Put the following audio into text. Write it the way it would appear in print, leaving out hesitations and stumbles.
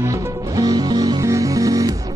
(no speech)